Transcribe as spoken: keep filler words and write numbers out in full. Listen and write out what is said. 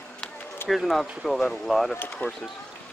Here's an obstacle that a lot of the coursers